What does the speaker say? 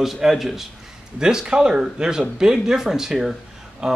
Edges. This color, there's a big difference here.